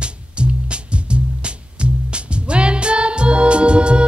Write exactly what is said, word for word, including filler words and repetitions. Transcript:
When the moon.